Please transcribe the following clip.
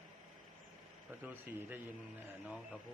ประตู 4ได้ยินน้องเขาพูด